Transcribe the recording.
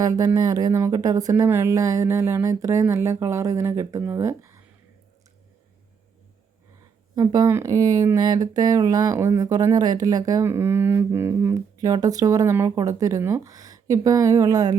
തന്നെ അറിയാം, നമുക്ക് ടെറസിന്റെ മേളിലായതിനാലാണ് ഇത്രയും നല്ല കളർ ഇതിന് കിട്ടുന്നത്. അപ്പം ഈ നേരത്തെ ഉള്ള കുറഞ്ഞ റേറ്റിലൊക്കെ ലോട്ടസ് ട്യൂബർ നമ്മൾ കൊടുത്തിരുന്നു. ഇപ്പം ഈ ഉള്ള.